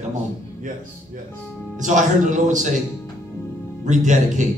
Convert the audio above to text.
Come on. Yes, yes. And so I heard the Lord say, rededicate.